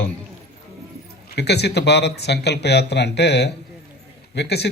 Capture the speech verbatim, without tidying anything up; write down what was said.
ఉంది. వికసిత భారత్ సంకల్ప యాత్ర అంటే వికసిత.